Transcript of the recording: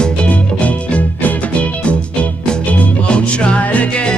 Oh, try to get.